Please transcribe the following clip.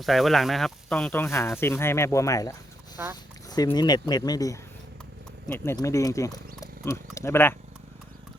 ใส่วันหลังนะครับ ต้องหาซิมให้แม่บัวใหม่ละ ค่ะ ซิมนี้เน็ตไม่ดี เน็ตไม่ดีจริงๆไม่เป็นไร